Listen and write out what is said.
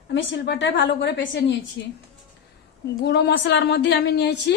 আমি শিলপাটায় ভালো করে পেশে নিয়েছি। গুঁড়ো মশলার মধ্যে আমি নিয়েছি।